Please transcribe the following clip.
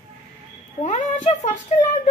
போன வருஷம் ஃபர்ஸ்ட்.